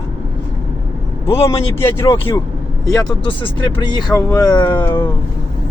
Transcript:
Було мені 5 років, я тут до сестри приїхав.